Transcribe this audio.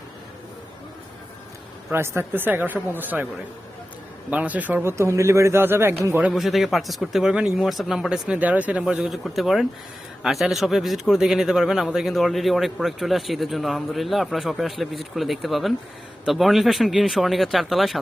Price থাকতেছে 1150 টাকা করে। বাংলাদেশের সর্বত্র হোম ডেলিভারি দেওয়া যাবে, একদম ঘরে বসে থেকে পারচেস করতে পারবেন। ইমো হোয়াটসঅ্যাপ নাম্বারটা স্ক্রিনে দেওয়া রয়েছে, এই নাম্বারে যোগাযোগ করতে পারেন। আর চাইলে শপে ভিজিট করে দেখে নিতে পারবেন। আমাদের কিন্তু অলরেডি অনেক প্রোডাক্ট চলে আসছে ঈদের জন্য, আলহামদুলিল্লাহ। আপনারা শপে আসলে ভিজিট করে দেখতে পাবেন। তো বর্নিল ফ্যাশন গ্রিন স্বর্ণিকা চারতলা।